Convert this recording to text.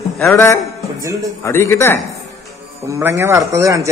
എവിടെ? അവിടെ ഇരിക്കട്ടെ. കുമ്പളങ്ങ വറുത്തത് കാണിച്ചു.